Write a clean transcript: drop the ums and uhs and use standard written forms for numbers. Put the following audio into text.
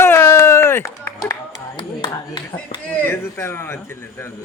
ઓય.